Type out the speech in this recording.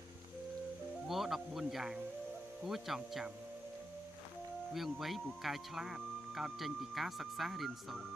វ14យ៉ាងគួរចងចាំវាងវៃពូកែឆ្លាតកើតចេញពីការសិក្សារៀនសូត្រ។